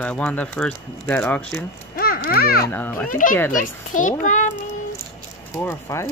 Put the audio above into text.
I won that auction, and then I think he had like four or five.